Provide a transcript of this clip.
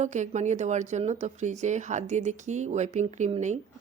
Cake বানিয়ে দেওয়ার জন্য। তো ফ্রিজে হাত দিয়ে দেখি হুইপিং ক্রিম নেই।